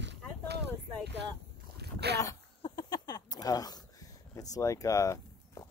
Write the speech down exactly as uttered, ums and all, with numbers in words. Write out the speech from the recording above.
I thought it was like a yeah. Uh, it's like uh.